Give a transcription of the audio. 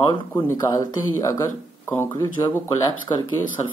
को निकालते ही अगर कंक्रीट जो है वो कोलैप्स करके।